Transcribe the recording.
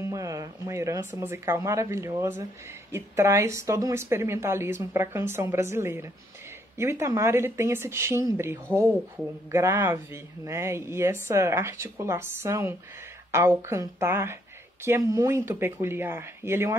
Uma herança musical maravilhosa e traz todo um experimentalismo para a canção brasileira. E o Itamar, ele tem esse timbre rouco, grave, né? E essa articulação ao cantar que é muito peculiar. E ele é um